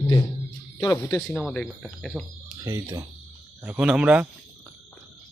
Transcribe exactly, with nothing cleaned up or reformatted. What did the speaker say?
চলো ভূতের সিনেমা দেখবো একটা, এসো। সেই তো, এখন আমরা।